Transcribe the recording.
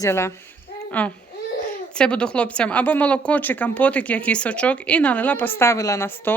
Взяла. О. Це буду хлопцям або молоко, чи компотик, якийсь сочок, і налила, поставила на стол.